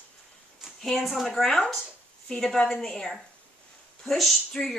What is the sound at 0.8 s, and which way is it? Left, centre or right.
Speech, centre.